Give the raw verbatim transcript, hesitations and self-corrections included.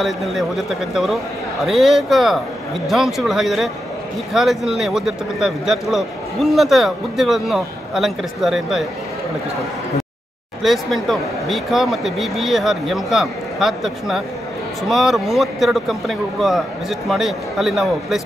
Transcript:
ಕಾಲೇಜಿನಲ್ಲಿ ಓದಿರ್ತಕ್ಕಂಥವರು ಅನೇಕ ವಿದ್ವಾಂಸಗಳು ಆಗಿದ್ದಾರೆ. ಈ ಕಾಲೇಜಿನಲ್ಲಿ ಓದಿರ್ತಕ್ಕಂಥ ವಿದ್ಯಾರ್ಥಿಗಳು ಉನ್ನತ ಹುದ್ದೆಗಳನ್ನು ಅಲಂಕರಿಸಿದ್ದಾರೆ ಅಂತ ಹೇಳಕ್ಕೆ ಇಷ್ಟಪಡ್ತೀನಿ. Placement B com ಮತ್ತು B B A or M Com ಆದ ತಕ್ಷಣ ಸುಮಾರು ಮೂವತ್ತೆರಡು ಕಂಪನಿಗಳು ಕೂಡ ವಿಸಿಟ್ ಮಾಡಿ ಅಲ್ಲಿ ನಾವು ಪ್ಲೇಸ್.